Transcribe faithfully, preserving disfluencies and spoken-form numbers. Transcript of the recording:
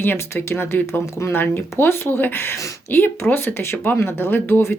Підприємства, які надають вам комунальні послуги, і просите, щоб вам надали довідку.